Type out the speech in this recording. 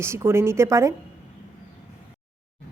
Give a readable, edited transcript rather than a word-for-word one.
বেশি করে নিতে পারেন।